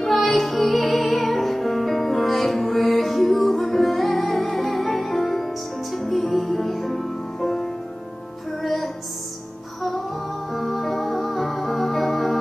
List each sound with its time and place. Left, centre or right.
0.0 s music: centre
10.5 s music: centre